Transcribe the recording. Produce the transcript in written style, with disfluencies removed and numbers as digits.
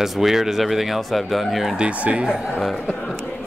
As weird as everything else I've done here in DC. But.